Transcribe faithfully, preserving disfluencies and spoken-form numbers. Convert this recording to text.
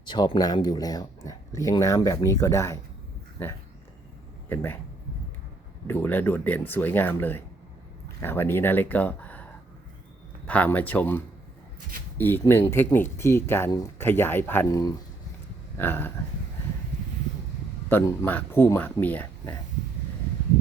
ชอบน้ำอยู่แล้วนะเลี้ยงน้ำแบบนี้ก็ได้ นะ เห็นไหม ดูแลวโดดเด่นสวยงามเลย วันนี้นะเล็กก็ พามาชม อีกหนึ่งเทคนิคที่การขยายพันธุ์ ต้นหมากผู้หมากเมียนะ